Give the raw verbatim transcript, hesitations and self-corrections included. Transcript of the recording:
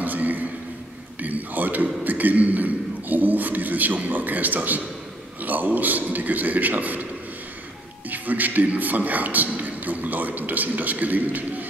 Sie den heute beginnenden Ruf dieses jungen Orchesters raus in die Gesellschaft. Ich wünsche denen von Herzen, den jungen Leuten, dass ihnen das gelingt.